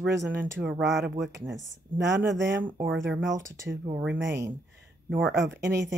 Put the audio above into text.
Risen into a rod of wickedness. None of them or their multitude will remain, nor of anything.